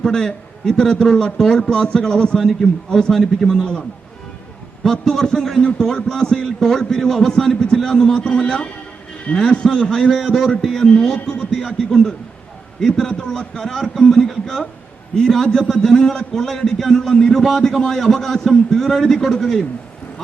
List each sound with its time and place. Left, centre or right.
0.0 s a man's voice: centre
4.8 s a man's voice: centre
13.7 s a man's voice: centre